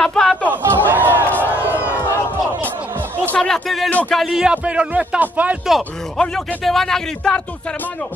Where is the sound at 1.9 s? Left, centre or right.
Left.